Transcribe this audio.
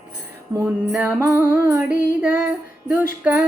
ಮುನ್ನ ಮಾಡಿದ.